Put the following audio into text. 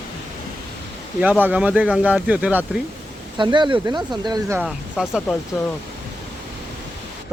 या भागामध्ये गंगा आरती होते रात्री, संध्याकाळी होते ना, संध्याकाळी 7-7 वाजता.